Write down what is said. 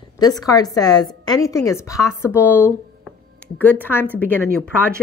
This card says, anything is possible. Good time to begin a new project.